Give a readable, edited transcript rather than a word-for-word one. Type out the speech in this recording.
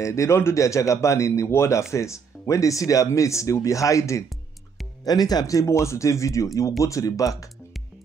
They don't do their jagaban in the world affairs. When they see their mates, they will be hiding. Anytime Tinubu wants to take video, he will go to the back.